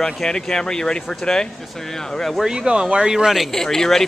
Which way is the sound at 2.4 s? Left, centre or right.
Centre.